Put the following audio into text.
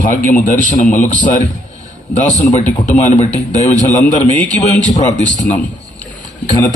భాగ్యము దర్శనం మరొకసారి దాసుని బట్టి, కుటుంబాన్ని బట్టి, దైవజనులందరూ ఏకీభవించి ప్రార్థిస్తున్నాం. ఘనత.